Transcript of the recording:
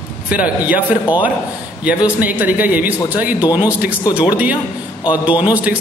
फिर या फिर उसने एक तरीका ये भी सोचा कि दोनों स्टिक्स को जोड़ दिया और दोनों स्टिक्स।